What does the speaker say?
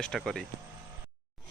চেষ্টা করি।